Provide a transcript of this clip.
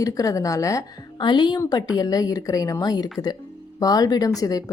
இருக்கிறதுனால அழியும் பட்டியலில் இருக்கிற இனமாக இருக்குது. வாழ்விடம் சிதைப்பு.